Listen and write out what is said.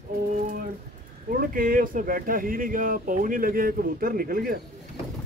और उड़ के उससे बैठा ही नहीं गया, पाँव नहीं लगे, कबूतर निकल गया।